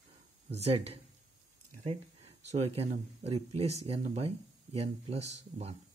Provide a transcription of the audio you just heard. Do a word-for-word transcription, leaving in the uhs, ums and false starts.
Z, right? So I can replace n by n plus one.